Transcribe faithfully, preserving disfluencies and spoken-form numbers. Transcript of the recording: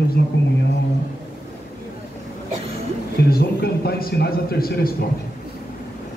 Na comunhão. Eles vão cantar em sinais a terceira estrofe.